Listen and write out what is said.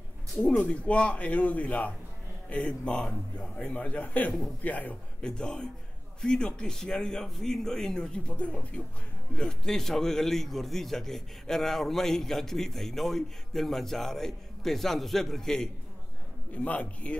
Uno di qua e uno di là, e mangia, e mangia, e un cucchiaio, e dai, fino a che si arriva fino e non si poteva più. Lo stesso aveva l'ingordigia che era ormai incancrita in noi del mangiare, pensando sempre che manchi.